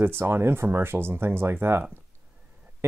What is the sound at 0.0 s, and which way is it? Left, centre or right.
Speech, right.